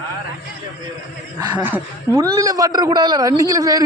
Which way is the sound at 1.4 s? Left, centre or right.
Centre.